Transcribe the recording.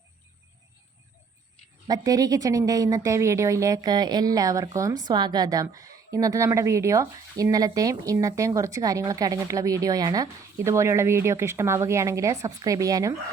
ബത്തേരി കിച്ചണിന്റെ ഇന്നത്തെ വീഡിയോയിലേക്ക് എല്ലാവർക്കും സ്വാഗതം. ഇന്നത്തെ നമ്മുടെ വീഡിയോ ഇന്നലത്തെയും ഇന്നത്തെയും കുറച്ച് കാര്യങ്ങളൊക്കെ അടങ്ങിയിട്ടുള്ള വീഡിയോയാണ്. ഇതുപോലെയുള്ള വീഡിയോ ഒക്കെ ഇഷ്ടമാവുകയാണെങ്കിൽ സബ്സ്ക്രൈബ് ചെയ്യാനും.